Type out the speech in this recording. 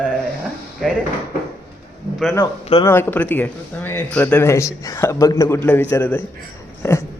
हा? काय रे प्रणव, प्रणव आहे का प्रतीक आहे? प्रथमेश. बघ ना कुठला विचारत आहे.